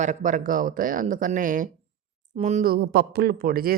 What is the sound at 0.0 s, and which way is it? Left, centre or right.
Speech, right.